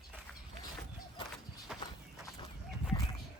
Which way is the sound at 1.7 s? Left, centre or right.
Centre.